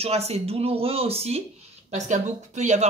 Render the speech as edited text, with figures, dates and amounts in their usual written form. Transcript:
Toujours assez douloureux aussi, parce qu'il peut y avoir